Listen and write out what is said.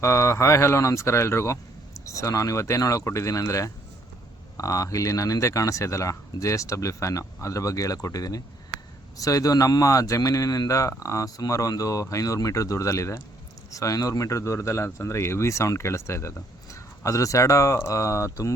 Hi, hello, ನಮಸ್ಕಾರ ಎಲ್ರಿಗೂ. So ನಾನು ಇವತ್ತೇನು ಹೇಳೋಕೆ ಕೊಟ್ಟಿದ್ದೀನಿ ಅಂದರೆ, ಇಲ್ಲಿ ನನ್ನ ಹಿಂದೆ ಕಾಣಿಸ್ತಾ ಇದೆಯಲ್ಲ JSW fan, ಅದ್ರ ಬಗ್ಗೆ ಹೇಳಕ್ಕೆ ಕೊಟ್ಟಿದ್ದೀನಿ. ಸೊ ಇದು ನಮ್ಮ ಜಮೀನಿನಿಂದ ಸುಮಾರು ಒಂದು 500 ಮೀಟ್ರ್ ದೂರದಲ್ಲಿದೆ. ಸೊ 500 ಮೀಟ್ರ್ ದೂರದಲ್ಲಿ ಅಂತಂದರೆ ಹೆವಿ ಸೌಂಡ್ ಕೇಳಿಸ್ತಾ ಇದೆ ಅದು. ಅದ್ರ ಸ್ಯಾಡೋ ತುಂಬ.